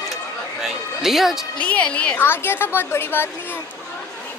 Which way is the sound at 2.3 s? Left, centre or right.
Left.